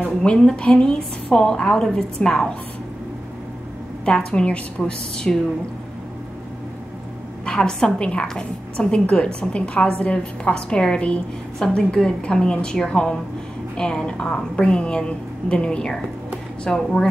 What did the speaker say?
When the pennies fall out of its mouth, that's when you're supposed to have something happen, something good, something positive, prosperity, something good coming into your home and bringing in the new year. So we're